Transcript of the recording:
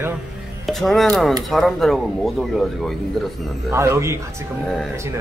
처음에는 사람들하고 못 어울려가지고 힘들었었는데. 아, 여기 같이 근무 계시는.